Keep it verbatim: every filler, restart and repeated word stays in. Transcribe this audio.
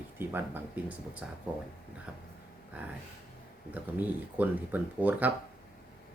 ที่วัดบางปิงสมุทรสาครนะครับไป แล้วก็มีอีกคนที่เพิ่นโพสต์ครับ